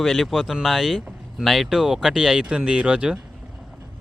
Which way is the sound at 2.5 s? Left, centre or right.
Centre.